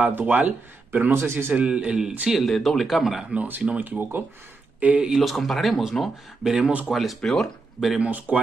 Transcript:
Dual, pero no sé si es sí, el de doble cámara, no, si no me equivoco. Y los compararemos, ¿no? Veremos cuál es peor, veremos cuál.